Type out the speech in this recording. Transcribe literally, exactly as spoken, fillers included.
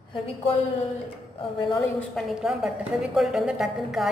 ஃபெவிகால் வேணாலும் யூஸ் பண்ணிக்கலாம். பட் ஃபெவிகால் வந்து டக்குன்னு காய்.